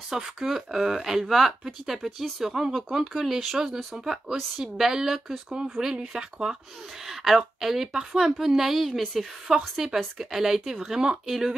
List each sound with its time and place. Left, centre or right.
0.1 s speech: centre
1.2 s speech: centre
2.4 s speech: centre; by 6.5 s right
7.1 s speech: centre
7.9 s speech: right
8.3 s speech: centre
9.5 s speech: centre